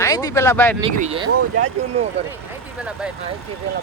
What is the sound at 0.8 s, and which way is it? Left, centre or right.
Speech, centre.